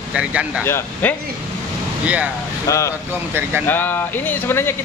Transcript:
Cari janda. Ya. Eh? Iya, sudah tua-tua mau cari janda. Ini sebenarnya kita